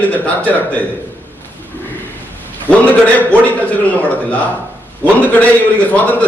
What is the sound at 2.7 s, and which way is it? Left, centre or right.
Speech, left.